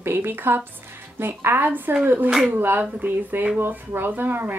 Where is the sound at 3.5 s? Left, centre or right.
Right.